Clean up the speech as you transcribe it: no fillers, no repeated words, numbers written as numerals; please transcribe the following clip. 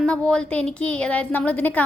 പോലത്തെ എനിക്ക്, അതായത് നമ്മളിതിനെ.